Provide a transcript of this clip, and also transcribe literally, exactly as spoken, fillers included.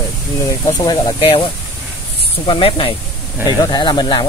Người cao su hay gọi là keo á, xung quanh mép này thì có thể là mình làm.